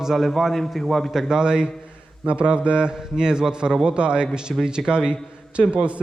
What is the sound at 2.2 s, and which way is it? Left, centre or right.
A man's voice, right.